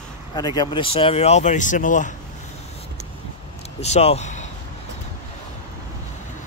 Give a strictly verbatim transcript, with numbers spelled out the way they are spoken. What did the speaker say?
And again with this area, all very similar. So.